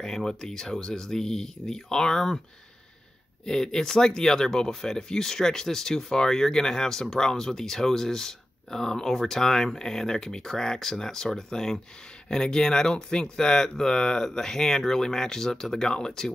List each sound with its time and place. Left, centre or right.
0.0 s speech: centre
3.4 s speech: centre